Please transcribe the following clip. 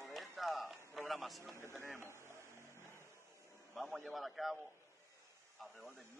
De esta programación que tenemos, vamos a llevar a cabo alrededor de